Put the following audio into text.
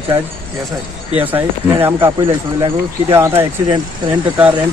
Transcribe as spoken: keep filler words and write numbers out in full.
Charge P S I P S I तेणें आमकां आपयलें सगल्यांक, कित्याक आतां accident, rent car rent.